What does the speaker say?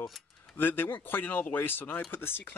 They weren't quite in all the way, so now I put the C-clamp.